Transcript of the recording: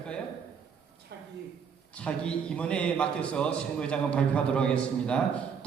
차기 임원회에 맡겨서 실무회장은 발표하도록 하겠습니다.